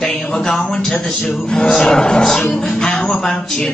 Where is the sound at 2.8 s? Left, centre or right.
Centre.